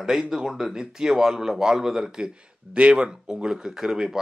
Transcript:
அடைந்து கொண்டு நித்திய வாழ்வுல வாழ்வதற்கு தேவன் உங்களுக்கு கிருபை.